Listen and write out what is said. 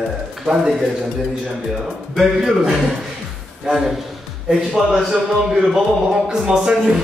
Ben de geleceğim, deneyeceğim bir ara. Bekliyoruz ama. Yani ekip arkadaşlarımdan biri babam kızmazsan iyi.